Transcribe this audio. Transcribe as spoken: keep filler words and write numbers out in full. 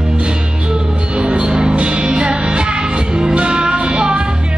Now back to where I want you.